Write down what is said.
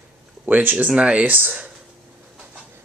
which is nice.